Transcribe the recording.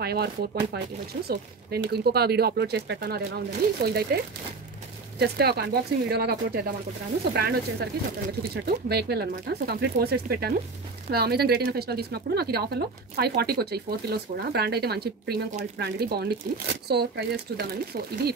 5 are 4.5 ఇవ్వచ్చు. So నేను మీకు ఇంకొక వీడియో అప్లోడ్ చేసి పెడతాను అది ఎలా ఉందని. సో ఇదైతే జస్ట్ ఒక అన్బాక్సింగ్ వీడియో లాగా అప్లోడ్ చేద్దాం అనుకుంటున్నాను. సో బ్రాండ్ వచ్చేసరికి చెప్తాను చూపించినట్టు వేక్వెల్ అనమాట. So complete 4 sets పెట్టాను. Amazon great Indian festival తీసుకున్నప్పుడు నాకు ఇది ఆఫర్లో 540కి వచ్చాయి 4 పిల్లోస్ కూడా. బ్రాండ్ అయితే మంచి premium quality brand, ఇది బాగుంది. సో ట్రై చేసి చూద్దామని. సో ఇది.